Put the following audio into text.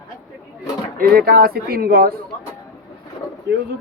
এই যেটা আছে 3 গজ। কেউ যদি।